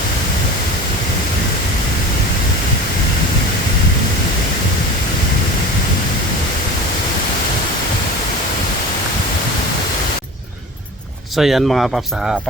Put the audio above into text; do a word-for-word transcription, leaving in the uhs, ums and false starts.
So yan mga paps, ah,